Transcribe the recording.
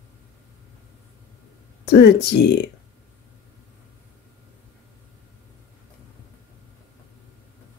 自己。